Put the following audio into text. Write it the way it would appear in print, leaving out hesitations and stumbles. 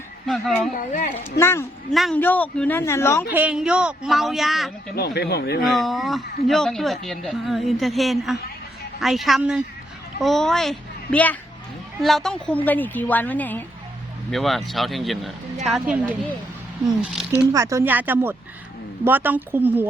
นั่งโยกอยู่นั่นน่ะร้องเพลงโยกเมายา ร้องเพลงห้องนี้เลย อ๋อ โยกด้วย entertain ด้วย เออ entertain อ่ะไอคำหนึ่งโอ้ย เบียร์เราต้องคุมกันอีกกี่วันวะเนี่ยอย่างเงี้ย เดี๋ยวว่าเช้าเที่ยงเย็นอ่ะ เช้าเที่ยงเย็น กินฝ่าจนยาจะหมด บอสต้องคุมหัว